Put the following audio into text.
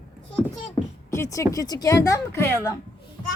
Küçük. Küçük küçük yerden mi kayalım?